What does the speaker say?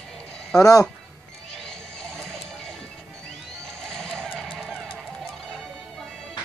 Ở đâu?